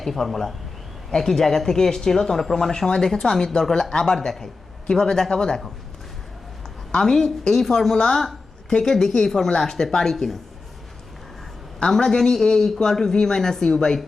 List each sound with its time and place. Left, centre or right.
0.0 s speech: centre
6.9 s speech: centre
11.9 s speech: centre